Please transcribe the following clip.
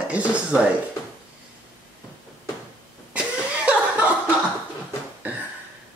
It's just like.